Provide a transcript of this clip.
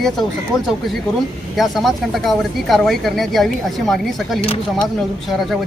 सखोल चौकशी करून त्या समाजकंटकावरती कारवाई करण्यात यावी, अशी मागणी सकल हिंदू समाज नळदुर्ग शहराच्या वतीने.